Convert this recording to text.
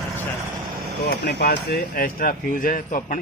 अच्छा। तो अपने पास एक्स्ट्रा फ्यूज है तो अपन।